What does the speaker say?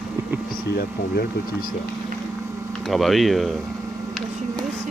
S'il apprend bien le petit, ça. Ah bah oui. Pour filmer aussi.